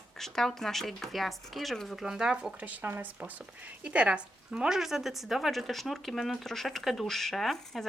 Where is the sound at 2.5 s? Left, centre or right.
Right.